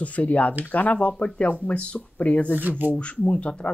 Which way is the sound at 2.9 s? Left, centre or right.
Left.